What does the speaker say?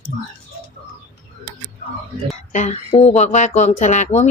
จ้ะ ปู่บอกว่ากองสลากบ่มี